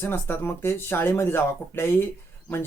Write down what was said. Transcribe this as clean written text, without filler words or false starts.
असतात, मग ते शाळेमध्ये जावा कुठल्याही म्हणजे.